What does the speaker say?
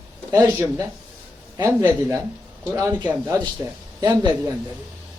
Ez cümle emredilen, Kur'an-ı Kerim'de, hadiste emredilenleri.